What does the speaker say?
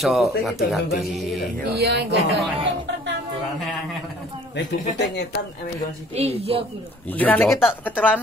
Iso ngati-ngati. Iya, enggak. Nek putih ngetan emang nggon sithik. Iya, Bu. Iya, Jenenge iki tak kecelan.